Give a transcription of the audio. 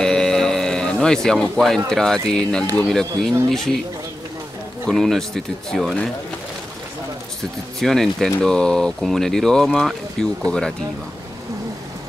Noi siamo qua entrati nel 2015 con un'istituzione, istituzione intendo Comune di Roma più cooperativa.